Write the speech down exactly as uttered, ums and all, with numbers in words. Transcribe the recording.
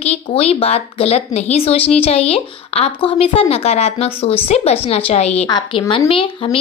की कोई बात गलत नहीं सोचनी चाहिए। आपको हमेशा नकारात्मक सोच से बचना चाहिए। आपके मन में हमेशा।